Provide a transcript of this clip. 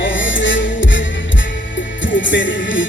อยู่ ผู้เป็น